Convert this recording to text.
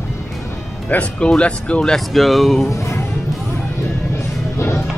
Let's go, let's go, let's go.